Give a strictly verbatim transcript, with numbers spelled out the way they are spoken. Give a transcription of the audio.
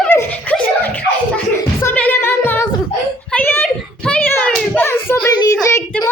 Koşun arkadaşlar. Sobelemem lazım. Hayır, hayır. Ben sobeleyecektim.